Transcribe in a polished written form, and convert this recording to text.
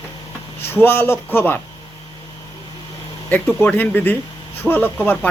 1.25 লক্ষ বার, একটু কঠিন বিধি, 1.25 লক্ষ বার।